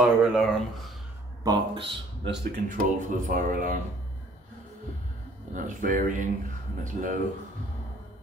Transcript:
Fire alarm box, that's the control for the fire alarm, and that's varying and it's low.